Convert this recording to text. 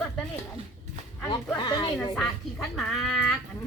ตัวนี้ อันนี้ตัวนี้น่ะสากขี้ขันหมาก